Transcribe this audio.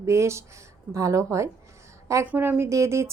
বেশ ভালো হয়। এখন আমি দিয়ে দিচ্ছি।